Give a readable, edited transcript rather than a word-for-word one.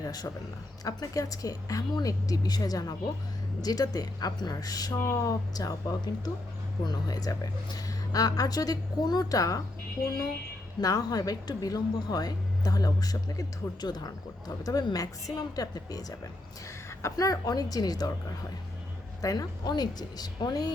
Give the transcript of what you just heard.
নিরাশ হবেন না। আপনাকে আজকে এমন একটি বিষয় জানাবো যেটাতে আপনার সব চাওয়া পাওয়া কিন্তু পূর্ণ হয়ে যাবে। আর যদি কোনোটা পূর্ণ না হয় বা একটু বিলম্ব হয়, তাহলে অবশ্যই আপনাকে ধৈর্য ধারণ করতে হবে। তবে ম্যাক্সিমামটা আপনি পেয়ে যাবেন। আপনার অনেক জিনিস দরকার হয়, তাই না? অনেক জিনিস, অনেক।